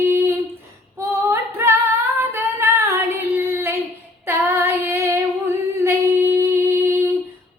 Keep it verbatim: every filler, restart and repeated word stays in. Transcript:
போற்றாத நாளில்லை தாயே உன்னை.